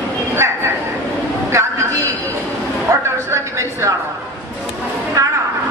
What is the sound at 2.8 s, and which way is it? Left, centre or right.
Speech, right.